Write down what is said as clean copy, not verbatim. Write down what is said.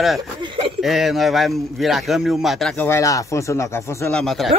Nós vai virar a câmera e o Matraca vai lá funcionar. Funcionar, Matraca.